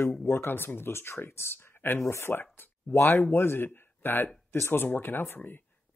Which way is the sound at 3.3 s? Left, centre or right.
Left.